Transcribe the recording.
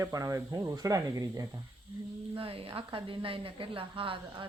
પણ હવે હું રૂસડા નીકળી ગયા હતા. નહીં, આખા દી નાઈને કેટલા હાથ.